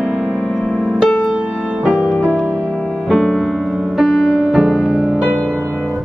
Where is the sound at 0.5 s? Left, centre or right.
Centre.